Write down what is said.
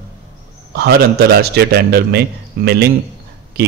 हर अंतर्राष्ट्रीय टेंडर में मिलिंग की।